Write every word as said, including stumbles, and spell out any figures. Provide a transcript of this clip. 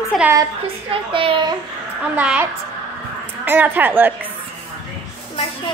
Set up, just right there on that. And that's how it looks. Marshmallow.